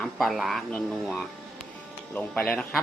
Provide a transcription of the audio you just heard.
ำปลาร้านัวๆลงไปแล้วนะครับ